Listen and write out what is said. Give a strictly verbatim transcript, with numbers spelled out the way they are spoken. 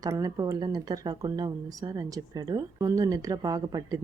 తలనొప్పి వల్ల నిద్ర రాకుండా ఉంది సార్ అని చెప్పాడు. ముందు నిద్ర బాగా పట్టింది.